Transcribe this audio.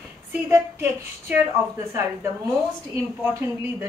See the texture of the sari, the most importantly the